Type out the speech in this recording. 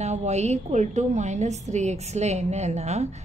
Y equal to minus 3xல என்னென்னா,